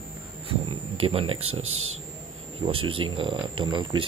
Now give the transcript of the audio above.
From Gamer Nexus. He was using a thermal grease.